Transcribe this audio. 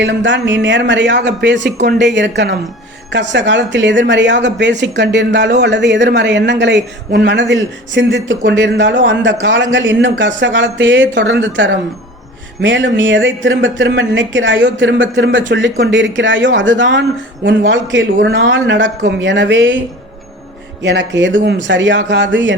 தான் நீ நேர்மறையாக பேசிக்கொண்டே இருக்கணும். கஷ்ட காலத்தில் எதிர்மறையாக பேசிக்கொண்டிருந்தாலோ அல்லது எதிர்மறை எண்ணங்களை உன் மனதில் சிந்தித்து கொண்டிருந்தாலோ அந்த காலங்கள் இன்னும் கஷ்ட காலத்தையே தொடர்ந்து தரும். மேலும் நீ எதை திரும்ப திரும்ப நினைக்கிறாயோ, திரும்ப திரும்ப சொல்லிக் கொண்டிருக்கிறாயோ அதுதான் உன் வாழ்க்கையில் ஒரு நாள் நடக்கும். எனவே எனக்கு எதுவும் சரியாகாது.